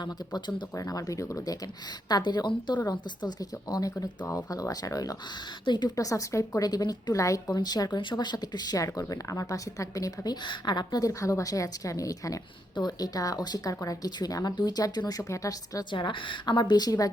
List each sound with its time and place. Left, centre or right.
0.0 s a woman's voice: left
0.8 s speech: left
2.0 s a woman's voice: left
5.6 s a woman's voice: left
6.0 s speech: left
10.4 s speech: left
12.7 s a woman's voice: left
15.2 s speech: left
15.8 s a woman's voice: left